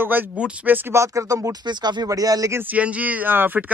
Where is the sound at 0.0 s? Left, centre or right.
Right.